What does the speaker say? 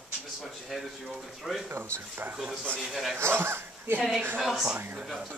Just watch your head as you're walking through. Those are We call this one here Headache Rock. Headache Rock. Lived up to